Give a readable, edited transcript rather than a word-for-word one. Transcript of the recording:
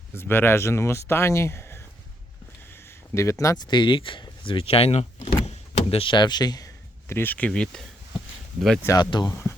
В збереженому стані. 19 рік, звичайно, дешевший трішки від 20-го.